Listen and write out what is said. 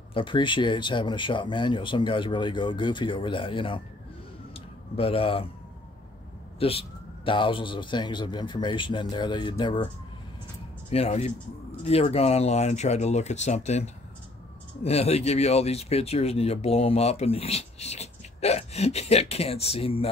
appreciates having a shop manual. Some guys really go goofy over that, you know. But just thousands of things of information in there that you'd never, you know, you ever gone online and tried to look at something? You know, they give you all these pictures and you blow them up and you can't see nothing.